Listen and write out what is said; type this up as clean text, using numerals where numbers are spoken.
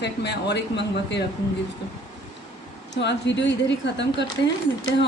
मैं और एक मंगवा के रखूँगी उसको। तो आज वीडियो इधर ही ख़त्म करते हैं, मिलते हैं।